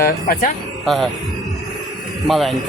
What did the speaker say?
А ця? Ага. Маленька.